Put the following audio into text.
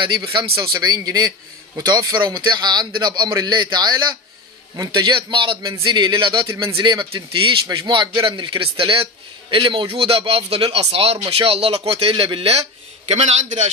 دي ب 75 جنيه، متوفرة ومتاحة عندنا بأمر الله تعالى. منتجات معرض منزلي للأدوات المنزلية ما بتنتهيش، مجموعة كبيرة من الكريستالات اللي موجودة بأفضل الأسعار ما شاء الله لا قوة إلا بالله. كمان عندنا.